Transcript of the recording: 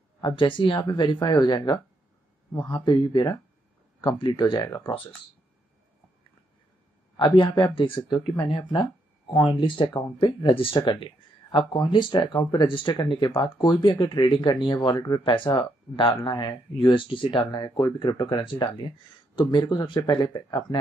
अब जैसे ही यहाँ पे वेरीफाई हो जाएगा वहाँ पे भी मेरा कंप्लीट हो जाएगा प्रोसेस। अब यहाँ पे आप देख सकते हो कि मैंने अपना कॉइनलिस्ट अकाउंट पे रजिस्टर कर लिया। अब कॉइनलिस्ट अकाउंट पे रजिस्टर करने के बाद कोई भी अगर ट्रेडिंग करनी है, वॉलेट में पैसा डालना है, USDC डालना है, कोई भी क्रिप्टो करेंसी डालनी है, तो मेरे को सबसे पहले अपने